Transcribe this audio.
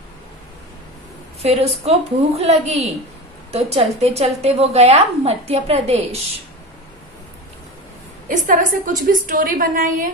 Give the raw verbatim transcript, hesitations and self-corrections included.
फिर उसको भूख लगी तो चलते चलते वो गया मध्य प्रदेश। इस तरह से कुछ भी स्टोरी बनाइए।